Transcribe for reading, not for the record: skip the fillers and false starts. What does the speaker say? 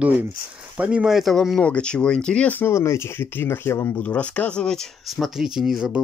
Помимо этого много чего интересного на этих витринах я вам буду рассказывать. Смотрите, не забывайте.